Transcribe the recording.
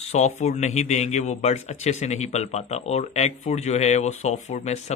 Soft food नहीं देंगे वो बर्ड्स अच्छे से नहीं पल पाता, और एग फूड जो है वो सॉफ्ट फूड में।